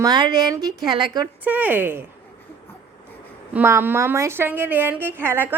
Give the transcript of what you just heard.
মা রেয়ান কি খেলা করছে? মাম্মা মায়ের সঙ্গে রেয়ান কি খেলা।